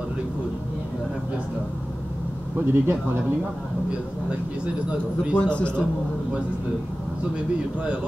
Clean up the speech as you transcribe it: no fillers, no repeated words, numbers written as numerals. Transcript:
Ordering food. I have this now. What did they get for leveling up? Okay, like you said, it's not got free The point system. stuff and all, the point system. So maybe you try a lot.